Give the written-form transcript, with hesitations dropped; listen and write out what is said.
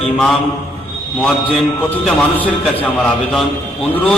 ইমাম, মুয়াজ্জিন, প্রতিটা মানুষের কাছে আমার আবেদন, অনুরোধ।